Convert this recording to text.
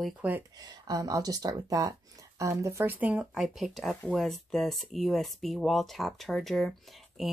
Really quick. I'll just start with that. The first thing I picked up was this USB wall tap charger.